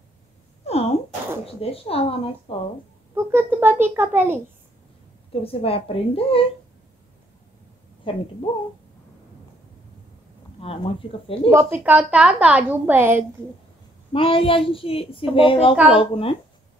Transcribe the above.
Não, vou te deixar lá na escola. Por que tu vai ficar feliz? Porque você vai aprender. Isso é muito bom. A mãe fica feliz. Vou picar o Tadade, o bag. Mas aí a gente se vê logo, logo, né?